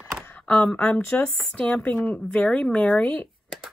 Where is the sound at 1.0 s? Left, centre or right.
Left.